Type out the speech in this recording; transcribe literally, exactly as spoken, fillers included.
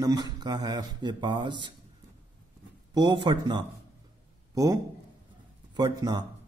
Number का है अपने पास पो फटना, पो फटना।